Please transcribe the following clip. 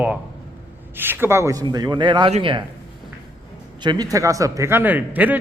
시급하고 있습니다. 이거 내 나중에 저 밑에 가서 배를.